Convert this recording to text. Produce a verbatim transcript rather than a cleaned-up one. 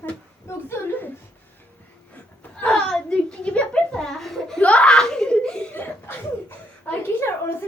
Yoksa ölürüm. Aa, dünkü gibi yapayım sana. Arkadaşlar orası.